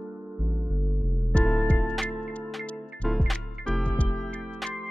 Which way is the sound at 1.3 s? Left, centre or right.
Left.